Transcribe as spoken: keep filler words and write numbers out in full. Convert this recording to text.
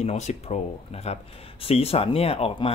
Note สิบ Pro นะครับ สีสันเนี่ยออกมา